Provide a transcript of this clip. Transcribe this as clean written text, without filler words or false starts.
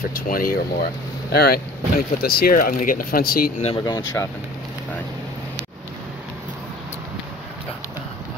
For 20 or more. All right, let me put this here. I'm going to get in the front seat, and then we're going shopping. All right.